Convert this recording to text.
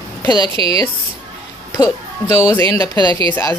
pillowcase, put those in the pillowcase as